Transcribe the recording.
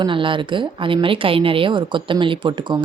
நல்லாயிருக்கு. அதே மாதிரி கை நிறைய ஒரு கொத்தமல்லி போட்டுக்கோங்க.